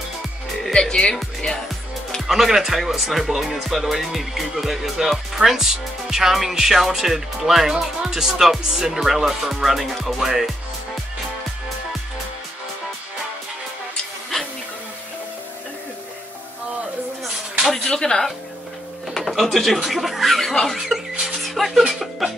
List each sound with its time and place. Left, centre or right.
0.7 s speech: centre
2.2 s speech: centre
17.8 s speech: centre